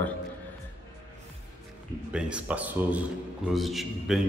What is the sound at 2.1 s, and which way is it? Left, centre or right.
Speech, centre.